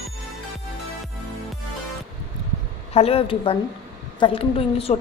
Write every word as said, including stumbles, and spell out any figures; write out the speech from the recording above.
Hello everyone, welcome to English.